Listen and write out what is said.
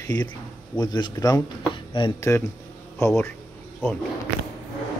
Here with this ground and turn power on.